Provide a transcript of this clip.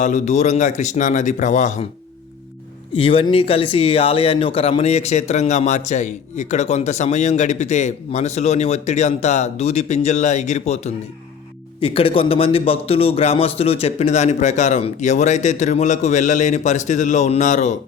దూరంగా కృష్ణానది ప్రవాహం, ఇవన్నీ కలిసి ఈ ఆలయాన్ని ఒక రమణీయ క్షేత్రంగా మార్చాయి. ఇక్కడ కొంత సమయం గడిపితే మనసులోని ఒత్తిడి అంతా దూది పింజల్లా ఎగిరిపోతుంది. ఇక్కడ కొంతమంది భక్తులు, గ్రామస్తులు చెప్పిన దాని ప్రకారం ఎవరైతే తిరుమలకు వెళ్ళలేని పరిస్థితుల్లో ఉన్నారో